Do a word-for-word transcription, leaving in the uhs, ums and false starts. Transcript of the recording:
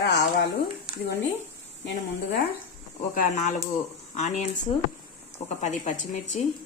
ఆవాలు. ఇదిగోండి, నేను ముందుగా ఒక నాలుగు ఆనియన్స్, ఒక పది పచ్చిమిర్చి.